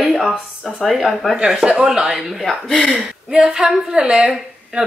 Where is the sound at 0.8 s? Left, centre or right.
Centre.